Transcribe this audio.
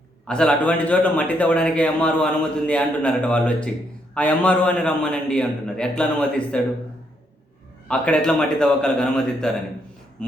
అసలు అటువంటి చోట్ల మట్టి తవ్వడానికి ఎంఆర్ఓ అనుమతి ఉంది అంటున్నారట వాళ్ళు వచ్చి. ఆ ఎంఆర్ఓ అని రమ్మనండి అంటున్నారు. ఎట్లా అనుమతిస్తాడు? అక్కడ ఎట్లా మట్టి తవ్వకాలకు అనుమతిస్తారని.